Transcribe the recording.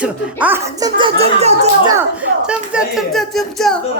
아, 춤춰, 춤춰, 춤춰, 춤춰, 춤춰, 춤춰.